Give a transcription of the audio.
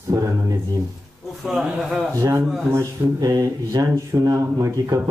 سورا نونیزیم۔ جان شونا مگی کپا۔